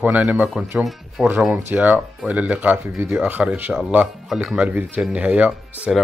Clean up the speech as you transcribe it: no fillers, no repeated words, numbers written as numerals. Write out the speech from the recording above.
أينما كنتم، فرجة ممتعة، وإلى اللقاء في فيديو آخر إن شاء الله. خليكم مع الفيديو حتى النهاية. السلام.